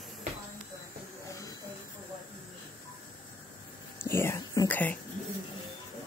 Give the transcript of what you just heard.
Yeah, okay.